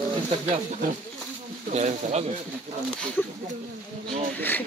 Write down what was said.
Jest ta gwiazda. Nie wiem, znalazłem.